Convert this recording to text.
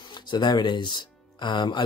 So there it is. I